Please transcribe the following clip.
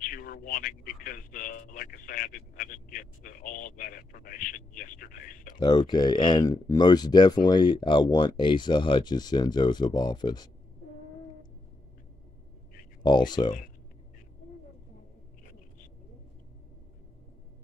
You were wanting because, like I say, I didn't get all of that information yesterday. So Okay, and most definitely, I want Asa Hutchinson's oath of office also. Judges.